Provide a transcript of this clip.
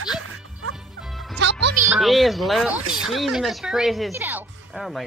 Tony. He's much crazy. Oh my.